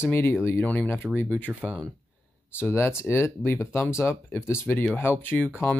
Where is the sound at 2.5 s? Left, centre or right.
Left.